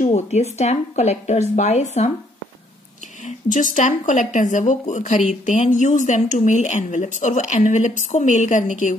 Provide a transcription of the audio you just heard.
होती है, stamp collectors bye सम, जो स्टैम्प कलेक्टर्स है वो खरीदते हैं and use them to mail envelopes, और वो एनवेलप्स को मेल करने के।